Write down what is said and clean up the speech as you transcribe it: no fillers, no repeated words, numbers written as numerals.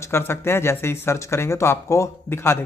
कर सकते हैं। जैसे ही सर्च करेंगे तो आपको दिखा देगा।